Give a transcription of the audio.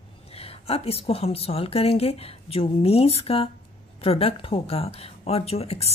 अब इसको हम सॉल्व करेंगे। जो मीन्स का प्रोडक्ट होगा और जो